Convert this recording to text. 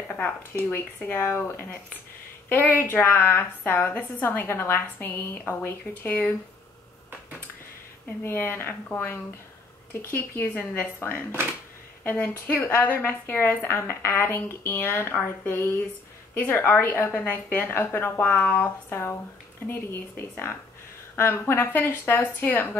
About 2 weeks ago, and it's very dry, so this is only going to last me a week or two. And then I'm going to keep using this one. And then two other mascaras I'm adding in are these. These are already open. They've been open a while, so I need to use these up. When I finish those two, I'm going